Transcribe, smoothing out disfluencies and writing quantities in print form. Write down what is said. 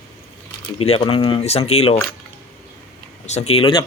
Bibili ako ng 1 kilo. 1 kilo niya.